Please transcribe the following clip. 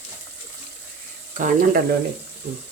കാണുന്നുണ്ടല്ലോ അല്ലേ?